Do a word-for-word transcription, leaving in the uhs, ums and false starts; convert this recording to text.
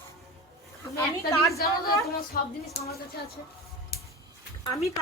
তুমি একটা জিনিস জানো তো, তোমার সব জিনিস আমার কাছে আছে। আমি।